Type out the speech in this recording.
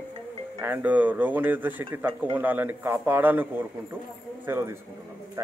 And రోగనిరోధక శక్తి తక్కువ ఉండాలని కాపాడాలని కోరుకుంటూ సెలవు తీసుకుంటున్నాను.